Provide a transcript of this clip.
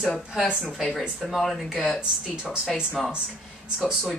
So a personal favourite is the Malin and Goetz Detox Face Mask. It's got soy